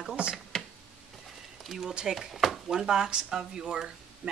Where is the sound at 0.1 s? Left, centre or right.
Right.